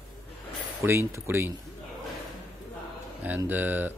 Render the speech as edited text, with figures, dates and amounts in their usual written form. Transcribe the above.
Green to green, and